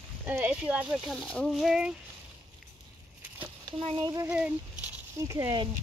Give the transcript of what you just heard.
If you ever come over to my neighborhood, you could.